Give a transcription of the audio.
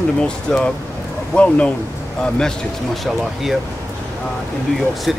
The most well-known masjids, mashallah, here in New York City.